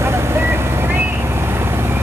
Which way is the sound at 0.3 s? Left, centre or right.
Right.